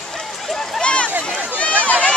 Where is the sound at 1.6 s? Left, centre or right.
Left.